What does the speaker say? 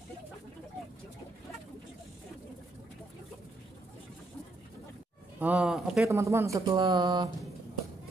Oke teman-teman, setelah